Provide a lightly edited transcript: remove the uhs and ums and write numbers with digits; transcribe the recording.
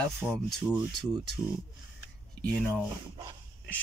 Platform to.